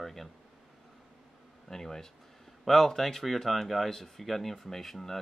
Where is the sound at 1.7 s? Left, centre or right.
Centre.